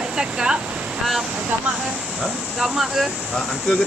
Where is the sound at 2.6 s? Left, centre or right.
Centre.